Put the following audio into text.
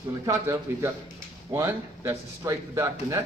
So in the kata, we've got one, that's to strike the back of the neck.